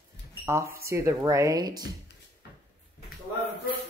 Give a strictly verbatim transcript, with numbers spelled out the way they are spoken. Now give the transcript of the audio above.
Off to the right.